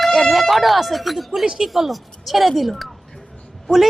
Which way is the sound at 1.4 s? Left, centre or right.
Right.